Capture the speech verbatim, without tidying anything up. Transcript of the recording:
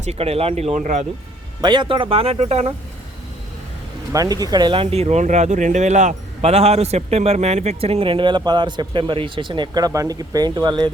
ఇక్కడ ఎలాంటి లోన్ రాదు. భయ్యా, थोड़ा బానా టూటానా. బండికి ఇక్కడ ఎలాంటి లోన్ రాదు. రెండు వేల పదహారు సెప్టెంబర్ మ్యానుఫ్యాక్చరింగ్, రెండు వేల పదహారు సెప్టెంబర్ రిజిస్ట్రేషన్. ఎక్కడ బండికి పెయింట్ వల్లేదు.